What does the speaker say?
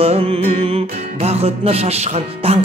Бақыт нұр шашқан.